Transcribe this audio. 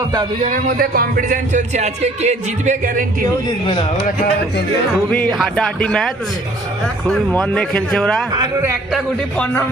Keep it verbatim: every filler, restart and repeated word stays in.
দুজনের মধ্যে কম্পিটিশন চলছে, আজকে কে জিতবে গ্যারেন্টি। জিতবে না ওরা, খেলা। খুবই হাড্ডাহাড্ডি ম্যাচ, খুবই মন দিয়ে খেলছে ওরা। আর ওর একটা গুটি পনেরো।